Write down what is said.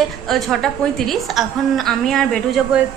6:35। এখন আমি আর বেটু যাবো।